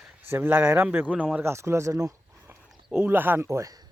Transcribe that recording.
যে আমি লাগাইরাম বেগুন, আমার গাছগুলা যেন অউলাখান অয়।